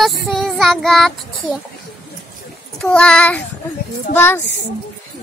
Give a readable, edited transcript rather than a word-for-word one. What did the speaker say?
Загадки. Бас.